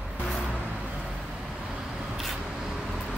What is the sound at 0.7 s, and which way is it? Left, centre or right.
Vehicle, right.